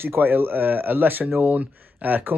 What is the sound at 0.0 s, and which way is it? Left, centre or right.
Speech, right.